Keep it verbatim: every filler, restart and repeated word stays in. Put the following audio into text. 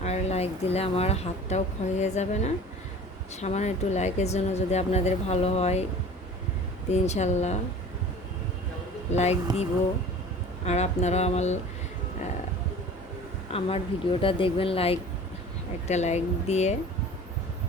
আর like দিলে আমার হাতটাও ক্ষয় হয়ে যাবে না। সামান্য একটু লাইকের জন্য যদি আপনাদের ভালো হয় তো ইনশাল্লাহ লাইক দিব। আর আপনারা আমার আমার ভিডিওটা দেখবেন লাইক, একটা লাইক দিয়ে।